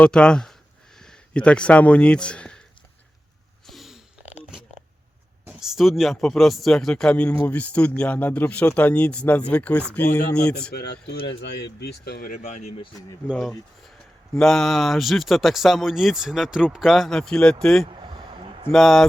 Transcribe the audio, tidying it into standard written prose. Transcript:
I tak samo nic. Studnia po prostu, jak to Kamil mówi, studnia. Na dropshota nic, na zwykły spin Woda ma nic. temperaturę zajebistą, ryba nie myśli, nie No. wychodzi. Na żywca tak samo nic, na trupka, na filety. Na